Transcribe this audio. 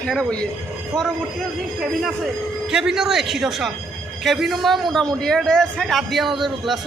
এনে বইয়ে। পরবর্তীতে যে কেবিন আছে, কেবিনরও একই দশা। কেবিনর মোটামুটি এডে সাইড আত দিয়া ন যাইবো, গ্লাস।